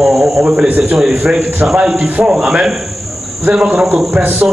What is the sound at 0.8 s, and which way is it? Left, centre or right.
A man's voice, centre.